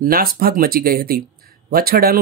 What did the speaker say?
નાસભાગ મચી ગઈ હતી. વાછરડાનું.